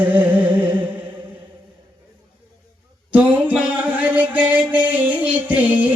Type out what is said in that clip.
তোমার জ্ঞানেতে।